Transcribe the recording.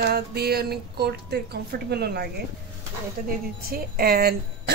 দিয়ে অনেক করতে কমফোর্টেবলও লাগে। এটা দিয়ে দিচ্ছি। অ্যান্ড